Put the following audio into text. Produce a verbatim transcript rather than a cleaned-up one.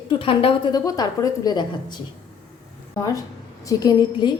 একটু ঠান্ডা হতে দেবো, তারপরে তুলে দেখাচ্ছি। আমার চিকেন ইডলি।